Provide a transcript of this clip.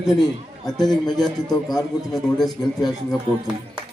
అత్యధిక మెజార్టీతో కారు గుర్తు మీద ఓటేసి గెలిపించాల్సిందిగా కోరుతుంది.